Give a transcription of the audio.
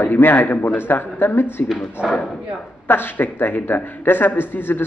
Die Mehrheit im Bundestag, damit sie genutzt werden. Das steckt dahinter. Deshalb ist diese